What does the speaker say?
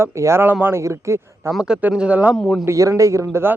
ஏராளமான இருக்குது. நமக்கு தெரிஞ்சதெல்லாம் ஒன்று, இரண்டே இரண்டு தான்.